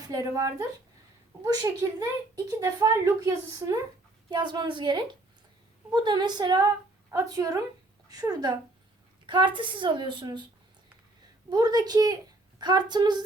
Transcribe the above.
Harfleri vardır. Bu şekilde iki defa look yazısını yazmanız gerek. Bu da mesela atıyorum şurada. Kartı siz alıyorsunuz. Buradaki kartımızda